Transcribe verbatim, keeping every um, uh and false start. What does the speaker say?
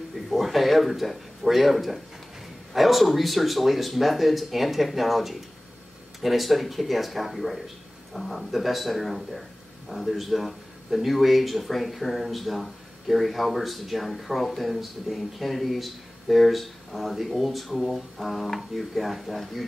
Before I advertise, before you advertise. I also researched the latest methods and technology, and I studied kick-ass copywriters, um, the best that are out there. Uh, there's the, the New Age, the Frank Kerns, the Gary Halberts, the John Carltons, the Dane Kennedys. There's uh, the old school. Um, you've got uh,